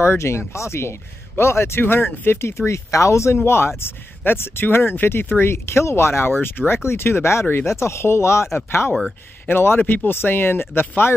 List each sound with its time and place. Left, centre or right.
0.0 s speech: left
1.8 s speech: left
3.4 s speech: left
5.4 s speech: left
6.3 s speech: left
8.5 s speech: left